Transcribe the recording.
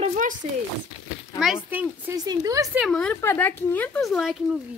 Pra vocês. Mas vocês têm 2 semanas pra dar 500 likes no vídeo.